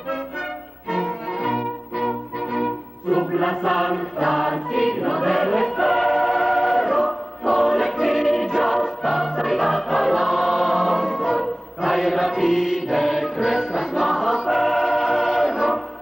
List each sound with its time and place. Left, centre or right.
0.9 s music: centre
3.4 s chant: centre
4.2 s music: centre
4.9 s choir: centre